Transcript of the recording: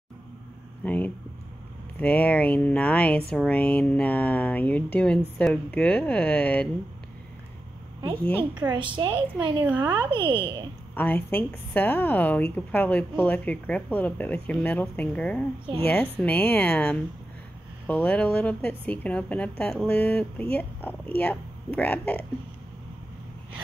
Right. Very nice, Raina. You're doing so good. I think crochet is my new hobby. I think so. You could probably pull up your grip a little bit with your middle finger. Yeah. Yes, ma'am. Pull it a little bit so you can open up that loop. Yeah. Oh, yep. Grab it.